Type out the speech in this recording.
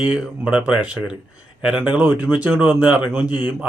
നമ്മുടെ പ്രേക്ഷകർ. രണ്ടുങ്ങളും ഒരുമിച്ച് കൊണ്ട് വന്ന് ഇറങ്ങുകയും ചെയ്യും.